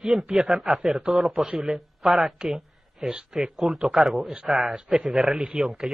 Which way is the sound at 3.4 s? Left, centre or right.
Centre.